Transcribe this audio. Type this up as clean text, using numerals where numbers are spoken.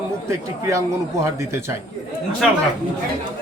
মুক্ত একটি ক্রীড়াঙ্গন উপহার দিতে চাই।